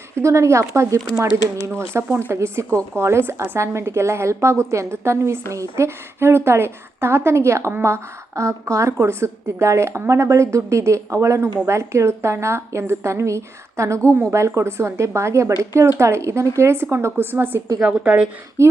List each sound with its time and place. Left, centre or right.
0.2 s a woman's voice: right
17.8 s a woman's voice: centre
18.6 s a woman's voice: right